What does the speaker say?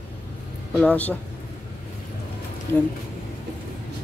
Malasa. Yan.